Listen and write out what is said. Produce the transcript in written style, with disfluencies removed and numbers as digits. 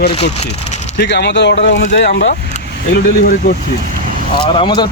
করছি। ঠিক আমাদের অর্ডার অনুযায়ী আমরা এগুলো ডেলিভারি করছি। আর আমাদের।